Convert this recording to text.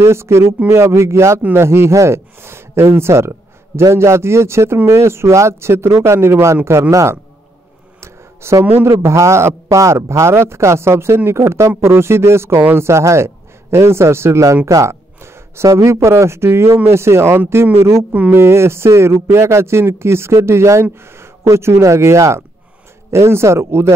देश के रूप में अभिज्ञात नहीं है? आंसर जनजातीय क्षेत्र में स्वायत्त क्षेत्रों का निर्माण करना। समुद्र पार भारत का सबसे निकटतम पड़ोसी देश कौन सा है? आंसर श्रीलंका। सभी प्रविष्टियों में से अंतिम रूप में से रुपया का चिन्ह किसके डिजाइन को चुना गया? आंसर उदय।